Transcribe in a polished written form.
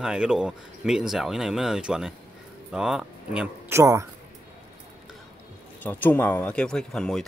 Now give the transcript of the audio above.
Hai cái độ mịn dẻo như này mới là chuẩn này. Đó, anh em cho chung vào cái phần mồi.